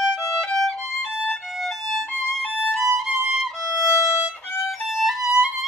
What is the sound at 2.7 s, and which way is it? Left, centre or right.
Violin, centre.